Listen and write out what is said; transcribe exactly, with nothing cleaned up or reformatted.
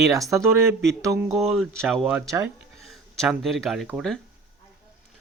এই রাস্তা ধরে বিথঙ্গল যাওয়া যায় চাঁদের গাড়ি করে।